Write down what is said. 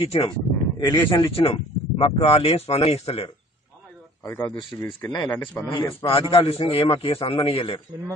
ఇచ్చినాం, ఎలిగేషన్లు ఇచ్చినాం, మాకు వాళ్ళు ఏం స్పందన ఇస్తలేరు. అధికారుల దృష్టికి తీసుకెళ్ళినా ఎలాంటి స్పందన లేదు. అధికారులు దృష్టికి మాకు ఏ స్పందన ఇయ్యలేరు.